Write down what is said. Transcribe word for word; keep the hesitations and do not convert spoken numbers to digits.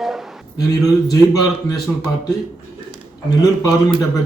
నేను ఈరోజు జై Bharat national party Nellore parliament అభ్యర్థి.